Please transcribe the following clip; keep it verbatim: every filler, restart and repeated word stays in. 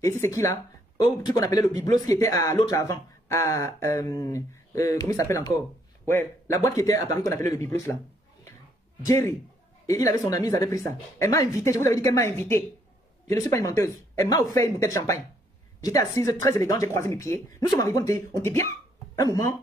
Et si c'est qui là? Au truc qu'on appelait le Biblos qui était à l'autre avant. À, euh, euh, comment il s'appelle encore? Ouais, la boîte qui était à Paris qu'on appelait le Biblos là. Jerry. Et il avait son ami, ils avaient pris ça. Elle m'a invité, je vous avais dit qu'elle m'a invité. Je ne suis pas une menteuse. Elle m'a offert une bouteille de champagne. J'étais assise très élégante, j'ai croisé mes pieds. Nous sommes arrivés, on était, on était bien. Un moment,